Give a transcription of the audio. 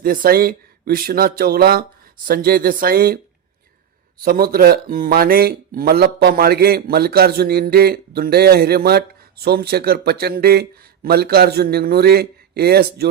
Desai, Vishwanath Chougala, Sanjay Desai, Samudra Mane, Mallappa Malge, Mallikarjun Inde, Dundayya Hiremath, Somashekar Pachandi, Mallikarjun Ningnuri, AS.